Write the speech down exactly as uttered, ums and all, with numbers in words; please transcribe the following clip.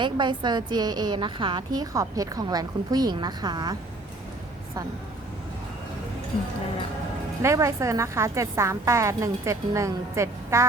เลขใบ cer GIA นะคะ ที่ขอบเพชรของแหวนคุณผู้หญิงนะคะ สั่น เลขใบ cer นะคะ เจ็ด สาม แปด หนึ่ง เจ็ด หนึ่ง เจ็ด เก้า